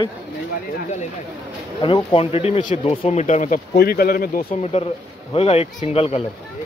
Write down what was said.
और मेरे को क्वांटिटी में चाहिए 200 मीटर, मतलब कोई भी कलर में 200 मीटर होएगा एक सिंगल कलर।